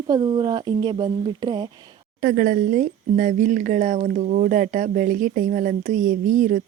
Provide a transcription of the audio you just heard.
ಸ್ವಲ್ಪ ದೂರ ಹಿಂಗೆ ಬಂದುಬಿಟ್ರೆ ತೋಟಗಳಲ್ಲಿ ನವಿಲುಗಳ ಒಂದು ಓಡಾಟ ಬೆಳಗ್ಗೆ ಟೈಮಲ್ಲಂತೂ ಹೆವಿ ಇರುತ್ತೆ.